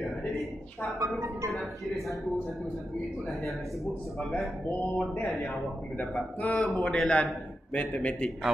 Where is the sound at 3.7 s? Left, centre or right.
Centre.